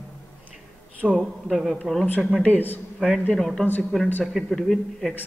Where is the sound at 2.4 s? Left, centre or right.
Left.